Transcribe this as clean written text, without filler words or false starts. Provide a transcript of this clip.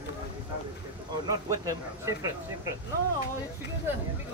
Oh, not with him. Separate, separate. No, it's together.